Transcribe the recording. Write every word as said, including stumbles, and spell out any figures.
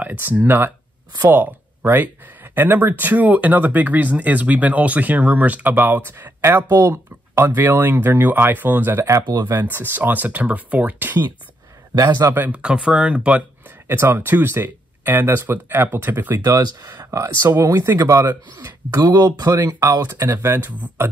It's not fall, right? And number two, another big reason is we've been also hearing rumors about Apple unveiling their new iPhones at the Apple event on September fourteenth. That has not been confirmed, but it's on a Tuesday, and that's what Apple typically does. Uh, so when we think about it, Google putting out an event a